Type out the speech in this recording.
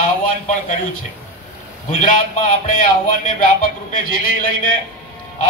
આહવાન પણ કર્યું છે. ગુજરાતમાં આપણે એ આહવાનને વ્યાપક રૂપે ઝીલી લઈને.